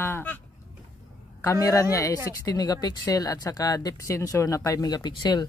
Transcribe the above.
Camera niya ay 16 megapixel at saka depth sensor na 5 megapixel.